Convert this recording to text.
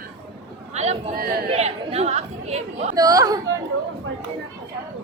ಅಲ್ಲ, ನಾವು ಹಾಕಿದ ಕೇಕು.